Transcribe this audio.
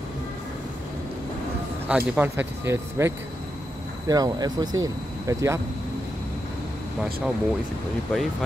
Ah, die Bahn fährt jetzt weg. Genau, 11:10 Uhr. Fährt die ab. Mal schauen, wo ist die.